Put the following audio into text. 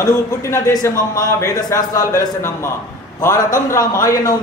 నువ్వు పుట్టిన దేశమమ్మ, వేద శాస్త్రాలు వెలసెనమ్మ, భారతం రామాయణం.